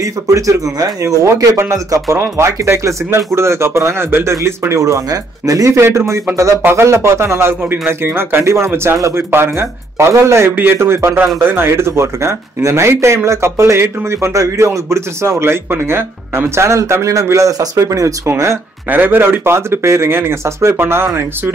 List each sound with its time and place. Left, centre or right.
0.0 s speech: right
18.2 s speech: right
18.9 s speech: right